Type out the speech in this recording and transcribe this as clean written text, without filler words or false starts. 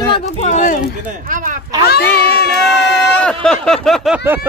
तीन।